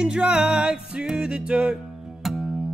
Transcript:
Dragged through the dirt.